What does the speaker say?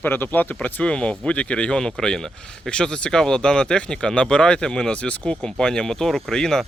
Передоплати працюємо в будь-який регіон України. Якщо зацікавила дана техніка, набирайте, ми на зв'язку, компанія «Мотор Україна».